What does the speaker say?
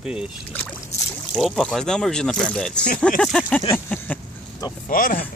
Peixe. Opa, quase deu uma mordida na perna deles. Tô fora.